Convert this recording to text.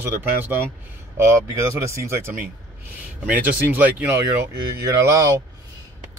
With their pants down, because that's what it seems like to me. I mean, it just seems like, you know, you're gonna allow.